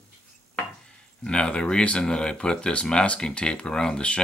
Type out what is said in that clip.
Now the reason that I put this masking tape around the